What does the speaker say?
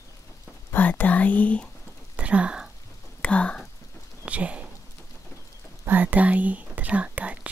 Padayi Tra Ka Je. Padayi Tra Ka.